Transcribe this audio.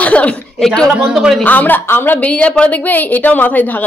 একটু বন্ধ করে দিই। আমরা বেরিয়ে যাওয়ার পরে দেখবে এটাও মাথায় ঢাকা।